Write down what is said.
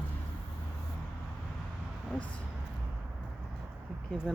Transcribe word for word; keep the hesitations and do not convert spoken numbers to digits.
Ось такі.